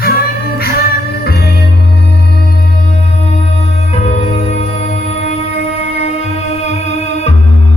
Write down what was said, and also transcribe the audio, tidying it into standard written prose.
แห่งแผ่นดิน